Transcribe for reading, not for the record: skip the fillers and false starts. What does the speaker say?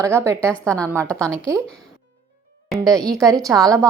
త్వరగా పెట్టేస్తాను అనమాట తనకి. అండ్ ఈ కర్రీ చాలా బాగుంది.